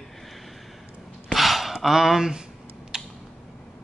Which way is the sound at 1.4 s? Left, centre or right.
Centre.